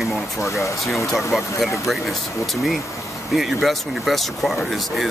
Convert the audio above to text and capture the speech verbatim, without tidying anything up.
On it for our guys. You know, we talk about competitive greatness. Well, to me, being at your best when your best required is, is.